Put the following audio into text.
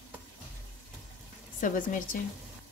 सब्ज़ मिर्चें।